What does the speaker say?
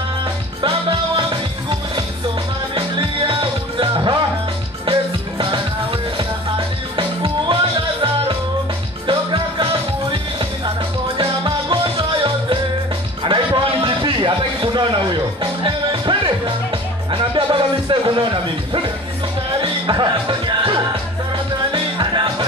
Baba wa mbinguni, soma Biblia utaona. Yesu anaweza, alimfufua Lazaro toka kaburini, anaponya magonjwa yote. Anaitwa 1GP, hataki kunona huyo. Twende. Anaambia baba mimi sitaki kunona mimi. Twende. Sukari, saratani.